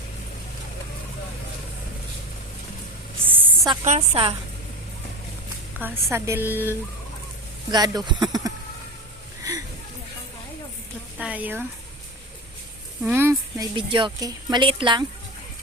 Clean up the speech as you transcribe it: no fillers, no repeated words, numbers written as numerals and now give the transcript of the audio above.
Sa Casa. Casa del Gado. Ito tayo. May videoke. Maliit lang.